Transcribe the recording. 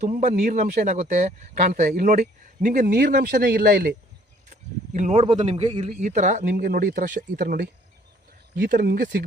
ತುಂಬ ನೀರಿನ ಅಂಶ ಏನಾಗುತ್ತೆ ಕಾಣ್ತದೆ. ಇಲ್ಲಿ ನೋಡಿ, ನಿಮಗೆ ನೀರಿನ ಅಂಶನೇ ಇಲ್ಲ ಇಲ್ಲಿ. ಇಲ್ಲಿ ನೋಡ್ಬೋದು ನಿಮಗೆ, ಇಲ್ಲಿ ಈ ಥರ ನಿಮಗೆ ನೋಡಿ, ಈ ಥರ ನೋಡಿ, ಈ ಥರ ನಿಮಗೆ.